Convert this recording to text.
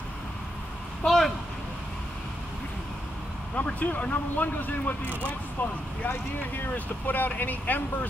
Sponge. Number two, or number one goes in with the wet sponge. The idea here is to put out any embers.